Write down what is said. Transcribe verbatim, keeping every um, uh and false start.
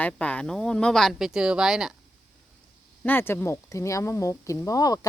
ายป่าโน้นเมื่อวานไปเจอไว้น่ะ น่าจะหมกทีนี้เอามาหมกกินบ่